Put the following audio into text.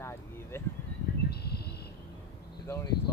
Not even. It's only